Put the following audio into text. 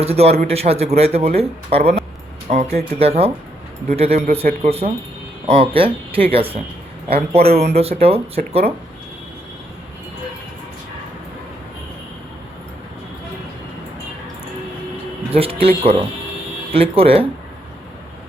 যদি অরবিটের সাহায্যে ঘুরাইতে বলি পারবে না? ওকে, একটু দেখাও। দুইটাতে উইন্ডো সেট করছো, ওকে ঠিক আছে। এখন পরের উইন্ডো সেটাও সেট করো। জাস্ট ক্লিক করো, ক্লিক করে।